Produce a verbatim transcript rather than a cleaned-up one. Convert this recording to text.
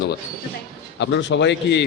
ধন্যবাদ। আপনারা সবাই কি?